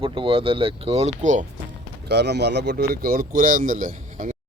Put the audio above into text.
പോയതല്ലേ, കേൾക്കുമോ? കാരണം മരണപ്പെട്ടവർ കേൾക്കൂല എന്നല്ലേ.